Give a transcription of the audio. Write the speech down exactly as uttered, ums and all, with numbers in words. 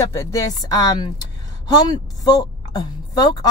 Up this um, home folk, folk.